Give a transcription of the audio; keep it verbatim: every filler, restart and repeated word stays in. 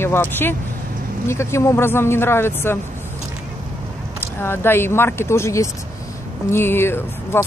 Вообще никаким образом не нравится. Да, и марки тоже есть не во